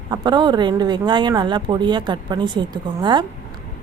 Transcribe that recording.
அப்புறம் ஒரு 2 வெங்காயம் நல்லா பொடியாக கட் பண்ணி சேர்த்துக்கோங்க.